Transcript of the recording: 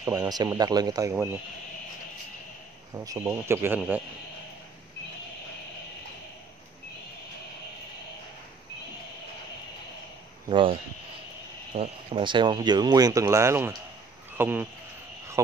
Các bạn xem mình đặt lên cái tay của mình nha. Đó, số 4 chụp cái hình cái. Rồi. Đó, các bạn xem không, giữ nguyên từng lá luôn nè, không.